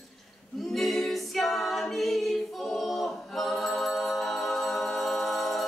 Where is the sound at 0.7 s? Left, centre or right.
Centre.